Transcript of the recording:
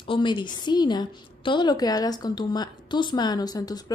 O medicina. Todo lo que hagas con tus manos en tus